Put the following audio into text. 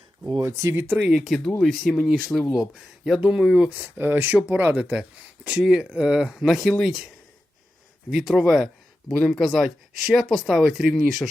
О, ці вітри, які дули, і всі мені йшли в лоб. Я думаю, що порадите? Чи нахилить вітрове, будемо казати, ще поставить рівніше,